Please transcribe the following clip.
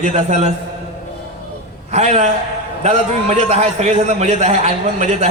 मजेत असालच आहे ना दादा? तुम्ही मजेत आहे, सगळेजण मजेत आहे, आम्ही पण मजेत आहे.